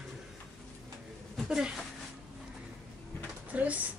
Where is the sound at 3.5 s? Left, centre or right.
Right.